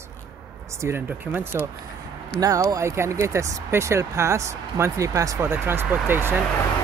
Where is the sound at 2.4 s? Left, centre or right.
Right.